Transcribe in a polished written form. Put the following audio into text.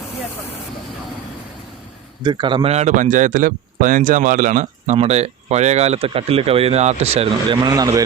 ഇത് കടമ്പനാട് പഞ്ചായത്തിലെ 15-ാം വാർഡിലാണ്. നമ്മുടെ പഴയകാലത്തെ കട്ടിലൊക്കെ വരുന്ന ആർട്ടിസ്റ്റായിരുന്നു രമണൻ എന്നാണ് പേര്.